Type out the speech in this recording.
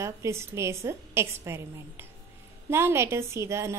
Priestley's experiment. Now let us see the